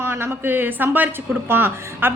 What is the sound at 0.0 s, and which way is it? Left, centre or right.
A woman's voice, right.